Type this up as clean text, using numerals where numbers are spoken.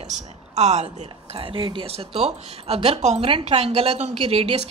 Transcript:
है, are they रखा है, रेडियस है। तो अगर कॉन्ग्रेंट ट्राइंगल है तो उनकी रेडियस।